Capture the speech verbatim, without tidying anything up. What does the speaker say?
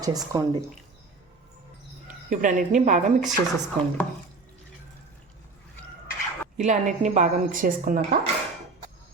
చేసుకోండి. ఇప్పుడు అన్నిటినీ బాగా మిక్స్ చేసేసుకోండి. ఇలా అన్నిటినీ బాగా మిక్స్ చేసుకున్నాక.